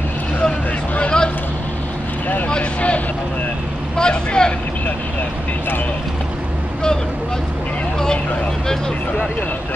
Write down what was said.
You're gonna risk my life. My ship! My ship! Go.